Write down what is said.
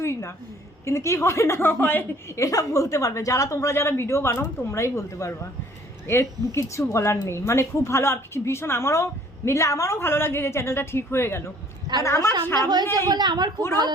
না, কিন্তু কি হয় না হয় এরা বলতে পারবে, তোমরা যারা ভিডিও বানাও তোমরাই বলতে পারবা, এর কিচ্ছু বলার নেই। মানে খুব ভালো, আর কিছু ভীষণ আমারও মিললে আমারও ভালো লাগে যে চ্যানেলটা ঠিক হয়ে গেল। কারণ আমার সামনে হয়েছে বলে আমার খুব ভালো।